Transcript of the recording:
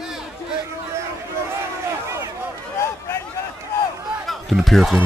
Didn't appear if any.